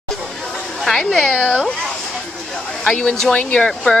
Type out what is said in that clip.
Hi, Lil. Are you enjoying your burger?